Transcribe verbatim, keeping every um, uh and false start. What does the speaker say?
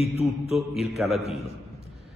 Tutto il Calatino.